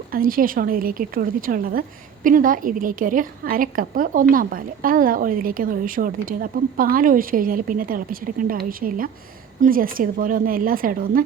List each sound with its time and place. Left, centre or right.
0.1 s a woman's voice: right